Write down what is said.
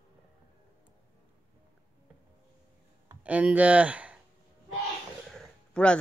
And, brother.